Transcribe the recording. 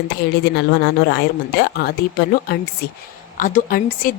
ಅಂತ ಹೇಳಿದ್ದೀನಲ್ವ ನಾನು ರಾಯರ ಮುಂದೆ, ಆ ದೀಪನೂ ಅಂಟಿಸಿ, ಅದು ಅಂಟಿಸಿದ.